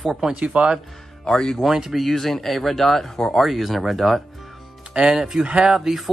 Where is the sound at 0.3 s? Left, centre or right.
Right.